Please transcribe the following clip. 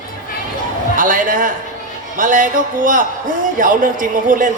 อะไรนะฮะ แมลงก็กลัวเฮ้ยอย่าเอาเรื่องจริงมาพูดเล่น